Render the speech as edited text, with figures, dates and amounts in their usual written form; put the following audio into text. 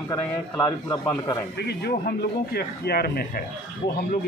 करेंगे, खलारी पूरा बंद करेंगे। देखिए, जो हम लोगों के अख्तियार में है वो हम लोग।